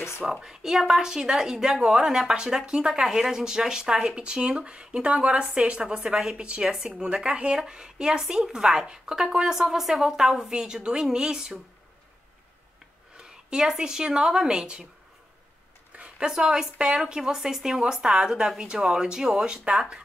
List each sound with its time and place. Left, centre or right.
0.2 s speech: centre
13.2 s speech: centre
16.3 s speech: centre